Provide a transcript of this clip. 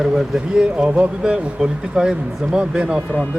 Perwerdehiyê ava bibe û polîtîkayên ziman bên afirandin.